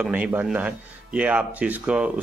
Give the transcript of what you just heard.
नहीं बांधना है। ये आप चीज़ को।